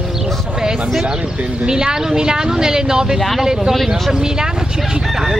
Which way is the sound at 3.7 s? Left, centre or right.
Centre.